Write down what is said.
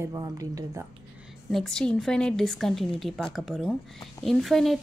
அப்படின்றது தான். Next infinite discontinuity பார்க்க போகிறோம். இன்ஃபைனைட்.